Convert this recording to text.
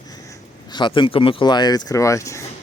Хатинку Миколая відкривають.